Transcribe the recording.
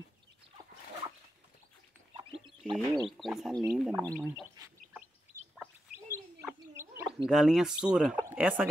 Viu? Coisa linda, mamãe. Galinha sura. Essa